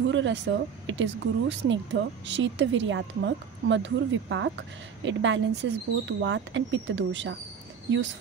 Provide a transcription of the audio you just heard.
Rasa, it is Guru Snigdha, Sheeta Viryatmak, Madhur Vipak. It balances both Vat and Pitta dosha. Useful.